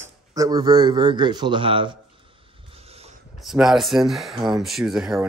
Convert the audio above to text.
That we're very, very grateful to have. It's Madison. She was a heroine.